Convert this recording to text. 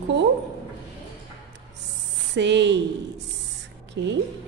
6, ok?